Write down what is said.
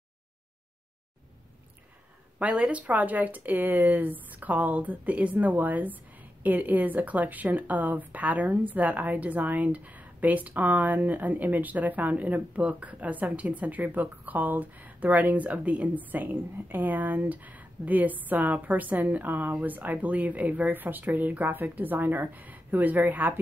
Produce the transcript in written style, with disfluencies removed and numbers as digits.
My latest project is called The Is and the Was. It is a collection of patterns that I designed based on an image that I found in a book, a 17th century book called The Writings of the Insane. And this person was, I believe, a very frustrated graphic designer who was very happy.